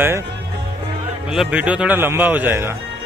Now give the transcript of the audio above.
है, मतलब वीडियो थोड़ा लंबा हो जाएगा।